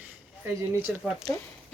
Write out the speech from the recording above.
এই যে নিচের পাটটা।